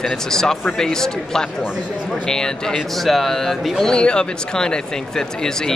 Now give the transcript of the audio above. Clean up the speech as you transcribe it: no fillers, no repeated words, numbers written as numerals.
And it's a software-based platform, and it's the only of its kind, I think, that is a